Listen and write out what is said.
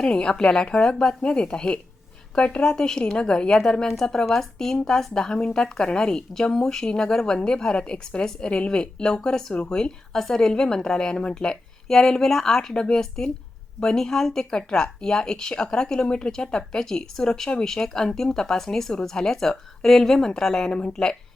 आपल्याला ठळक बातम्या देत आहे. कटरा ते श्रीनगर या दरम्यानचा प्रवास 3 तास 10 मिनिटात करणारी जम्मू श्रीनगर वंदे भारत एक्सप्रेस रेल्वे लवकरच सुरू होईल, असं रेल्वे मंत्रालयानं म्हटलंय. या रेल्वेला आठ डबे असतील. बनिहाल ते कटरा या 111 किलोमीटरच्या टप्प्याची सुरक्षाविषयक अंतिम तपासणी सुरू झाल्याचं रेल्वे मंत्रालयानं म्हटलंय.